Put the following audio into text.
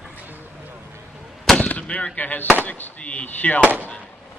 This is America has 60 shells in it.